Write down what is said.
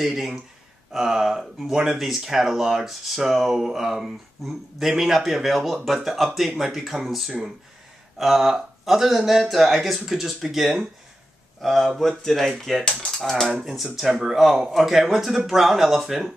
Updating one of these catalogs, so they may not be available, but the update might be coming soon. Other than that, I guess we could just begin. What did I get in September? Oh, okay, I went to the Brown Elephant.